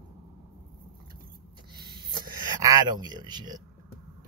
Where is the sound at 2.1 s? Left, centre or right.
Centre.